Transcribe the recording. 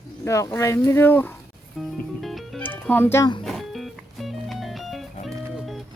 ดอกอะไรไม่รู้ หอมจัง